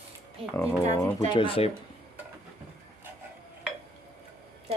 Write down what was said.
เผ็ด โอ้โห ผู้ช่วยเชฟ